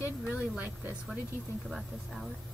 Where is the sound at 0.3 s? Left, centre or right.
Centre.